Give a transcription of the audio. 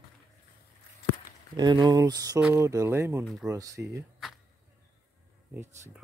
And also the lemongrass here. It's